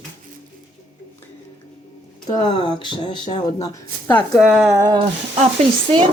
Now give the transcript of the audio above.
Так, ще одна. Так, апельсин.